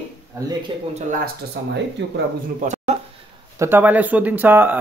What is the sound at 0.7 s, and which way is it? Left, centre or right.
Speech, right.